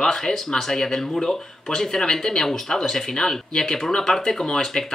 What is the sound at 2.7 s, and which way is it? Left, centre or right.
Speech, centre.